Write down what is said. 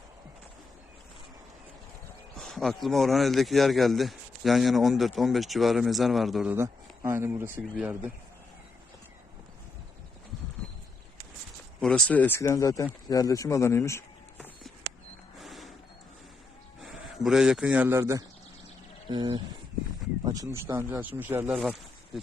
Aklıma Orhaneli'deki yer geldi. Yan yana 14-15 civarı mezar vardı orada da. Aynı burası gibi bir yerde. Burası eskiden zaten yerleşim alanıymış. Buraya yakın yerlerde açılmış, daha önce açılmış yerler var.